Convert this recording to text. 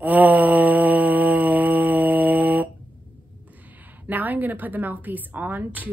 Now I'm gonna put the mouthpiece onto